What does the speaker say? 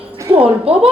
বল বাবা।